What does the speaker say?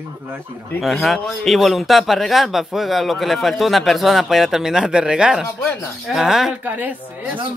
Ajá. Y voluntad para regar, va, fue lo que le faltó a una persona para ir a terminar de regar. Ajá. Carece.